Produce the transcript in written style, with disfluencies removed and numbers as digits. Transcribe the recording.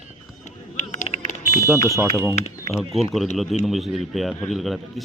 দুর্দান্ত শট এবং গোল করে দিল 2 নম্বর জার্সির প্লেয়ার হরিয়ালগাড়া।